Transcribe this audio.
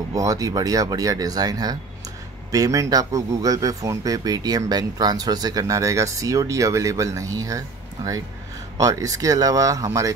बहुत ही बढ़िया बढ़िया डिज़ाइन है। पेमेंट आपको गूगल पे, फ़ोन पे, Paytm, bank transfer से करना रहेगा। COD available नहीं है, राइट। और इसके अलावा हमारे